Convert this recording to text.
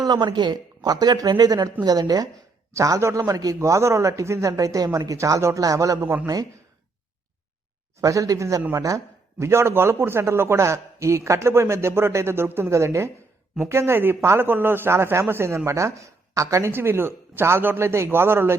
మనకి కొత్తగా ట్రెండ్ అయితే నడుస్తుంది కదండి. చాలా చోట్ల మనకి గోదావరిలో టిఫిన్ సెంటర్ అయితే మనకి చాలా చోట్ల అవైలబుల్గా ఉంటున్నాయి, special tiffin centre అనమాట. విజయవాడ గొల్లపూడి సెంటర్లో కూడా ఈ కట్టెల పొయ్యి మీద దెబ్బ రొట్టె అయితే దొరుకుతుంది కదండి. ముఖ్యంగా ఇది పాలకొల్లులో చాలా ఫేమస్ అయిందనమాట. అక్కడి నుంచి వీళ్ళు చాలా చోట్ల అయితే ఈ గోదావరిలో.